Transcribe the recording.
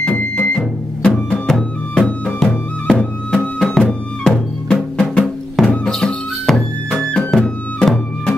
(no speech)